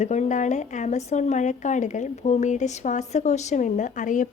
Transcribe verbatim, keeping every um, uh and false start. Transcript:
അതുകൊണ്ടാണ് ആമസോൺ മഴക്കാടുകൾ ഭൂമിയുടെ ശ്വാസകോശമെന്ന് അറിയപ്പെടുന്നത്.